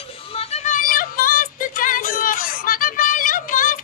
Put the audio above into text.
మగవాళ్ళు మస్తు చాలు, మగవాళ్ళు.